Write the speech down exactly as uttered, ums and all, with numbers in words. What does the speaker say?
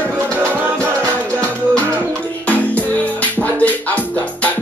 Party after.